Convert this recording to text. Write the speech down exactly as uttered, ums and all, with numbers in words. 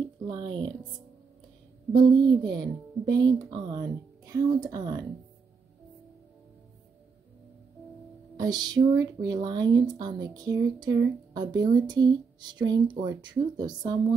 Reliance. Believe in, bank on, count on. Assured reliance on the character, ability, strength, or truth of someone.